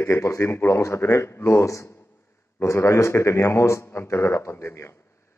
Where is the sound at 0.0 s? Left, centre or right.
Left.